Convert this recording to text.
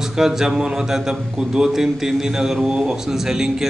उसका जब मन होता है तब 2-3 दिन अगर वो ऑप्शन सेलिंग के।